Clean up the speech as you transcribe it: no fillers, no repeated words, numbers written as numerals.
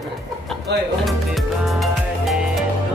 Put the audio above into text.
Oy, oh. Happy birthday.